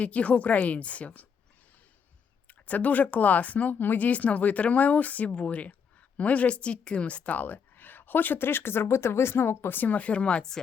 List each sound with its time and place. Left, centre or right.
0.0 s a woman's voice: left
2.5 s speech: left; by 10.6 s centre